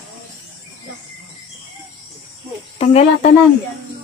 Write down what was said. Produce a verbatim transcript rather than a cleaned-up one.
Tanggala tanan.